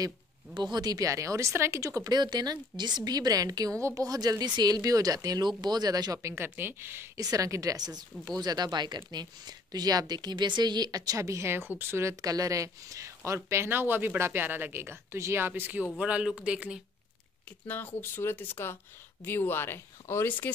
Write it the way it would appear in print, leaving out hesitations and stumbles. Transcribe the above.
बहुत ही प्यारे हैं। और इस तरह के जो कपड़े होते हैं ना, जिस भी ब्रांड के हों, वो बहुत जल्दी सेल भी हो जाते हैं, लोग बहुत ज़्यादा शॉपिंग करते हैं, इस तरह के ड्रेसेस बहुत ज़्यादा बाय करते हैं। तो ये आप देखें, वैसे ये अच्छा भी है, खूबसूरत कलर है और पहना हुआ भी बड़ा प्यारा लगेगा। तो ये आप इसकी ओवरऑल लुक देख लें, कितना खूबसूरत इसका व्यू आ रहा है। और इसके